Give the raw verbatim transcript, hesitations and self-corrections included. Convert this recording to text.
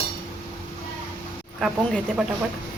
कापून घेते पटापट.